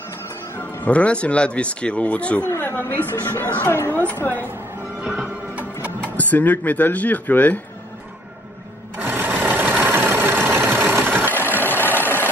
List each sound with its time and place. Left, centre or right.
0.6 s speech: left
2.6 s a woman's voice: left
4.2 s a woman's voice: left
5.0 s music: centre
5.9 s speech: left
8.9 s sewing machine: right
9.8 s engine: right
11.3 s engine: left